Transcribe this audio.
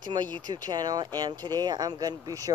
To my YouTube channel, and today I'm going to be showing.